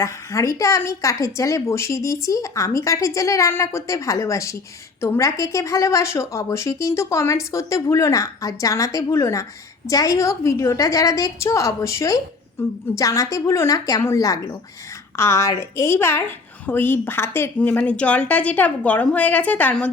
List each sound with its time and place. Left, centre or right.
0.0 s a woman's voice: left
17.6 s a woman's voice: centre